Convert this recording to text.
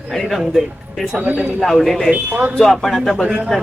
आणि रंग आहेत, ते सगळं त्यांनी लावलेलं आहे, जो आपण आता बघितलं.